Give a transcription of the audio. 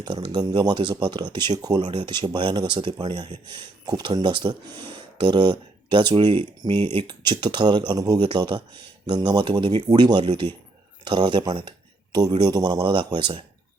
कारण गंगामातेचं पात्र अतिशय खोल आणि अतिशय भयानक असं ते पाणी आहे, खूप थंड असतं. तर त्याचवेळी मी एक चित्तथरारक अनुभव घेतला होता. गंगामातेमध्ये मी उडी मारली होती थरारत्या पाण्यात. तो व्हिडिओ तुम्हाला मला दाखवायचा आहे.